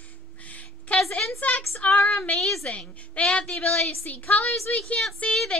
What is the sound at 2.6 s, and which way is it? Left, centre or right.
Speech, left.